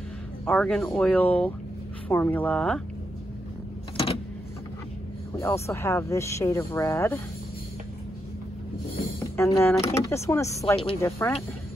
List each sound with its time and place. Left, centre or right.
0.5 s speech: centre
3.9 s vehicle: left
5.4 s speech: centre
9.2 s speech: centre